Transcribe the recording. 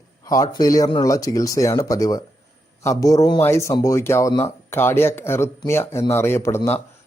Heart ഫെയിലിയറിനുള്ള ചികിത്സയാണ് പതിവ്. അപൂർവമായി സംഭവിക്കാവുന്ന കാർഡിയാക് അറിത്മിയ എന്നറിയപ്പെടുന്ന